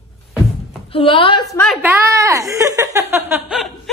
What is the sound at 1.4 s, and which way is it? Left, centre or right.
A woman's voice, centre.